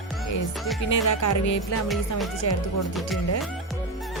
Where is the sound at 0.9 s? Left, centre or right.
Left.